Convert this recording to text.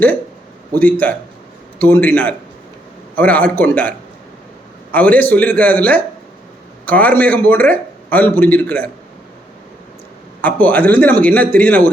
உதித்தார், தோன்றினார், அவரை ஆட்கொண்டார். அவரே சொல்லியிருக்கிறார், அதில் கார்மேகம் போன்ற அருள் புரிஞ்சிருக்கிறார். அப்போது அதுலேருந்து நமக்கு என்ன தெரியுதுன்னா, ஒரு